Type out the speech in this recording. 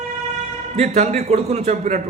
నీ తండ్రి కొడుకును చంపినట్టు.